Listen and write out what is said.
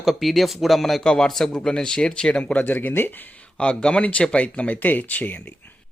ఒక పీడిఎఫ్ కూడా మన యొక్క వాట్సాప్ గ్రూప్లో నేను షేర్ చేయడం కూడా జరిగింది. గమనించే ప్రయత్నం అయితే చేయండి.